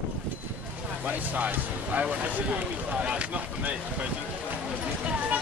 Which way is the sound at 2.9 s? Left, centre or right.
Centre.